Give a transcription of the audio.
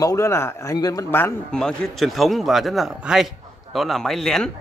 Mẫu nữa là anh Nguyên vẫn bán mà cái truyền thống và rất là hay, đó là máy lén.